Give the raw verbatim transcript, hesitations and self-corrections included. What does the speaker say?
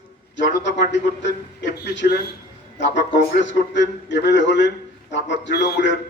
জনতা party করতেন, MP ছিলেন, তারপর কংগ্রেস করতেন, এমএলএ হলেন, তারপর তৃণমূলের।